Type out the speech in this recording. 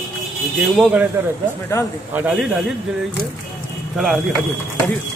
ये गेहूँ का रहता। इसमें डाल दी। हाँ, डालिए डालिए, डालिए। चला हरी हरी हरी।